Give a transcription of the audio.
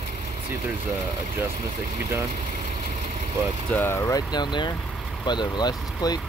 See if there's adjustments that can be done. But right down there by the license plate,